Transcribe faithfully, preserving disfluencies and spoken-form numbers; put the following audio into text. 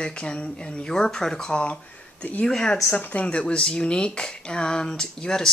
And, and your protocol, that you had something that was unique and you had a